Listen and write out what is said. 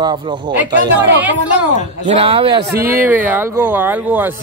Flojota, ¿Qué onda, bro? ¿Cómo andamos? Mira, ve así, ve algo así.